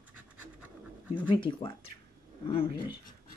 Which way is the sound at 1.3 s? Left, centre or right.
Centre.